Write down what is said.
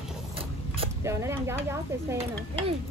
Trời nó đang gió gió xe xe nè.